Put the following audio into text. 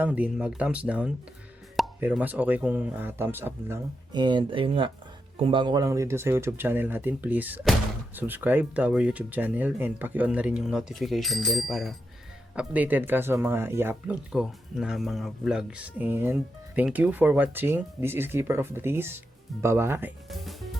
Lang din mag thumbs down. Pero mas okay kung thumbs up lang. And ayun nga, kung bago ka lang dito sa YouTube channel natin, please subscribe to our YouTube channel and paki-on na rin yung notification bell para updated ka sa mga i-upload ko na mga vlogs. And thank you for watching. This is Keeper of the Teas. Bye-bye!